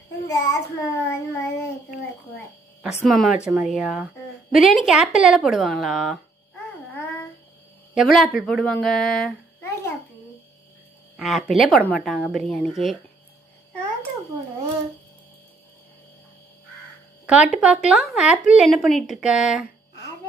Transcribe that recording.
அஸ்மாமா வச்ச மாதிரியா? பிரியாணிக்கு ஆப்பிள் எல்லாம் போடுவாங்களா? எவ்வளோ ஆப்பிள் போடுவாங்க? ஆப்பிளே போட மாட்டாங்க பிரியாணிக்கு. காட்டு பார்க்கலாம். ஆப்பிள் என்ன பண்ணிட்டு இருக்க?